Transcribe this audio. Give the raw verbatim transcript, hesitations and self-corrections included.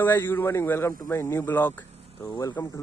Guys, good morning, welcome to my new blog. तो welcome to.